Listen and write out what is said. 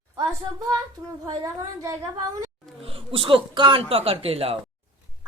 অসভ্য, তুমি ভয় দেখানোর জায়গা পাওনি। उसको कान पकड़ के लाओ।